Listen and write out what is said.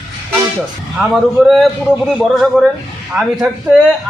আমি তো আছি। আমার উপরে পুরোপুরি ভরসা করেন, আমি থাকতে।